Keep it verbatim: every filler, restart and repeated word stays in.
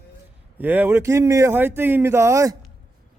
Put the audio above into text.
예, 우리 김미애 화이팅입니다.